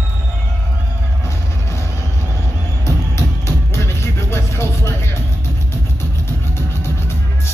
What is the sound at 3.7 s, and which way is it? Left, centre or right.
Music, left.